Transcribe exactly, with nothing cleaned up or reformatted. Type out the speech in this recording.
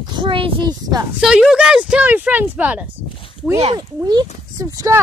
Crazy stuff. So you guys tell your friends about us. We Yeah. we subscribe.